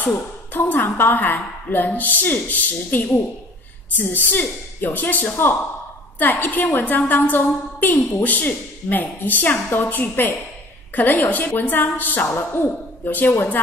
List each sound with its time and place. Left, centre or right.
0.0 s a woman's voice: left